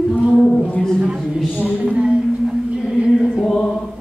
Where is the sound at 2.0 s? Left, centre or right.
Right.